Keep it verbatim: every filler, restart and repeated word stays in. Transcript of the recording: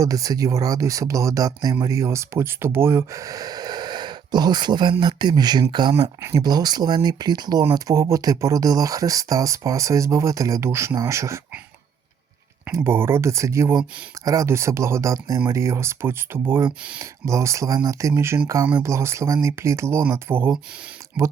Богородице Діво, радуйся, благодатна Марія, Господь з тобою, благословенна ти між жінками, і благословенний плід лона Твого, бо Ти породила Христа, Спаса і Збавителя душ наших. Богородице Діво, радуйся, благодатна Марія, Господь з тобою, благословенна ти між жінками, благословенний плід лона Твого, бо